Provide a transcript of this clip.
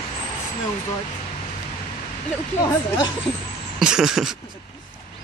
Smells like little kids. Oh, hello.